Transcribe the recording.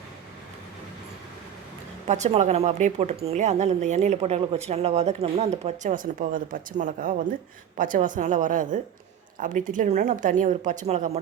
பச்சை மிளகா நம்ம அப்படியே போட்டிருக்கோங்க இல்லையா, அதனால் இந்த எண்ணெயில் போட்டு கொஞ்சம் நல்லா வதக்கினோம்னா அந்த பச்சை வாசனை போகாது. பச்சை மிளகா வந்து பச்சை வாசனை நல்லா வராது. அப்படி திட்டணும்னா நம்ம தனியாக ஒரு பச்சை மிளகா மட்டும்.